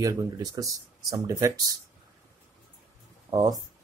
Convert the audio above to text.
We are going to discuss some defects of